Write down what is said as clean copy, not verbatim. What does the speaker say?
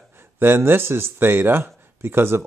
Then this is theta because of